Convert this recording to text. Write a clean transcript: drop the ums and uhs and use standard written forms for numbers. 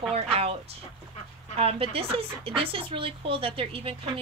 Pour out. But this is really cool that they're even coming.